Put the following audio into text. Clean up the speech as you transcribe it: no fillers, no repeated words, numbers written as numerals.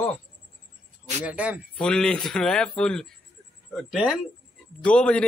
हो गया time. Full नहीं तो है, फुल टाइम 2 बजने।